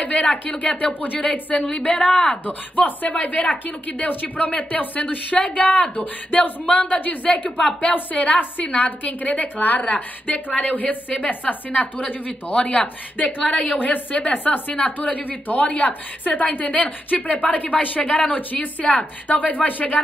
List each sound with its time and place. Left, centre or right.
0.0 s a woman's voice: left
2.0 s speech: centre
2.4 s a woman's voice: left
12.5 s a woman's voice: left
19.2 s speech: left